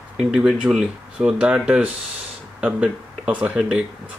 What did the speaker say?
individually. So that is a bit of a headache.